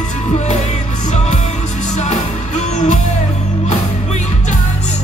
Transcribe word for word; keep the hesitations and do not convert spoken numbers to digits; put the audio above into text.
Played the songs we sang, the way we danced.